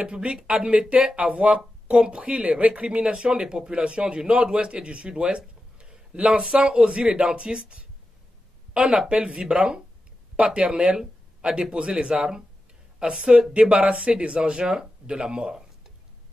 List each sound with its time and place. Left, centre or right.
0.0 s speech: right